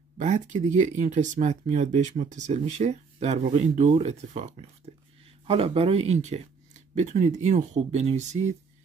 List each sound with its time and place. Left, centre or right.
0.2 s speech: right